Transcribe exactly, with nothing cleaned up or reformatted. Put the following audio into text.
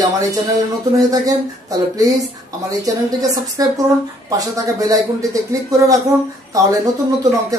আমার এই চ্যানেলে নতুন হয়ে থাকেন তাহলে প্লিজ আমার এই চ্যানেলটিকে সাবস্ক্রাইব করুন, পাশে থাকা বেল আইকনটিতে ক্লিক করে রাখুন, তাহলে নতুন নতুন অঙ্কের।